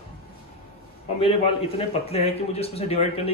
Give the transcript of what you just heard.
और मेरे बाल इतने पतले हैं कि मुझे इसमें से डिवाइड करने।